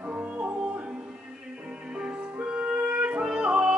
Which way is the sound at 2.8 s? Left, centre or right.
Right.